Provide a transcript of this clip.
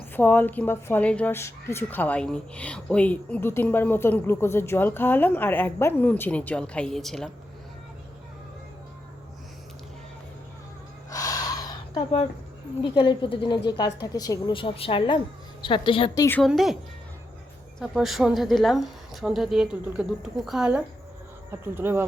ফল কিংবা ফলের রস কিছু খাওয়াইনি। ওই 2-3 বার মতন গ্লুকোজের জল খাওয়ালাম আর একবার নুন চিনির জল খাইয়েছিলাম। তারপর বিকালের প্রতিদিনের যে কাজ থাকে সেগুলো সব সারলাম। সারতে সারতেই সন্ধে। তারপর সন্ধ্যা দিলাম, সন্ধ্যা দিয়ে তুলতুলকে দুধটুকু খাওয়ালাম আর তুলতুলের বাবা।